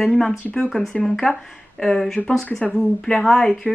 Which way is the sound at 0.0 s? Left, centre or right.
Centre.